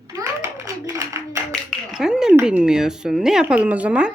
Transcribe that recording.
Ben de bilmiyorum. Sen de mi bilmiyorsun? Ne yapalım o zaman?